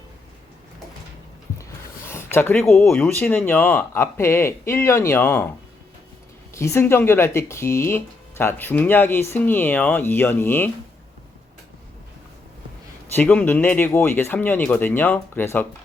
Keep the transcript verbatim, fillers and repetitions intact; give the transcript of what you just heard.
자, 그리고 요시는요, 앞에 일 년이요. 기승전결할 때 기, 자, 중약이 승이에요. 이 년이. 지금 눈 내리고 이게 삼 년이거든요. 그래서.